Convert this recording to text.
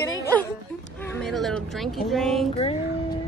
I made a little drinky drink.